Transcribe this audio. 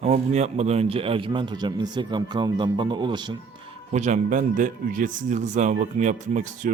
Ama bunu yapmadan önce Ercüment Hocam Instagram kanalından bana ulaşın. Hocam ben de ücretsiz yıldızname bakımı yaptırmak istiyorum.